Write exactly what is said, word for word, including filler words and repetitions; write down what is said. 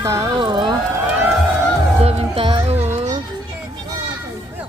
Tao, oh. Daming tao, oh.